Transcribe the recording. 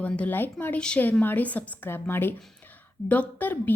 ಒಂದು ಲೈಕ್ ಮಾಡಿ, ಶೇರ್ ಮಾಡಿ, ಸಬ್ಸ್ಕ್ರೈಬ್ ಮಾಡಿ. Doctor B.